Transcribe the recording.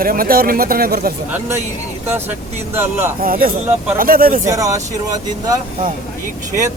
ಮತ್ತೆ ಅವ್ರು ನಿಮ್ಮ ಹತ್ರನೇ ಬರ್ತಾರೆ ಸರ್. ನನ್ನ ಈ ಹಿತಾಸಕ್ತಿಯಿಂದ ಅಲ್ಲ, ಅದೇ ಸರ್. ಎಲ್ಲ ಪರಮ ಅದೇ ಸರ್. ಪೂಜ್ಯರ ಆಶೀರ್ವಾದದಿಂದ ಈ ಕ್ಷೇತ್ರ.